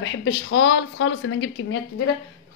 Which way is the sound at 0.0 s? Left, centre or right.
Left.